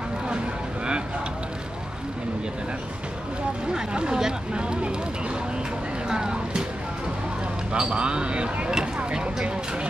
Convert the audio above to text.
Đó. Nghe mùi vịt rồi đó. Đúng rồi, có mùi vịt. Bỏ.